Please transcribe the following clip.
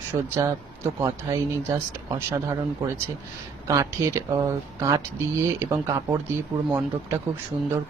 সজ্জা তো কথাই নেই, জাস্ট অসাধারণ করেছে। কাঠ দিয়ে এবং কাপড় দিয়ে পুরো মণ্ডপটা খুব সুন্দর।